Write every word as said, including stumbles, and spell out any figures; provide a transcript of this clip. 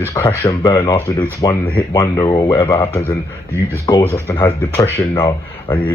Just crash and burn after this one hit wonder or whatever happens, and the youth just goes off and has depression now, and you.